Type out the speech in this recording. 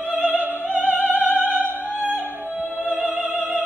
(no speech)